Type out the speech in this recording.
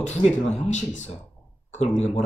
두 개 들어간 형식이 있어요. 그걸 우리가 뭐라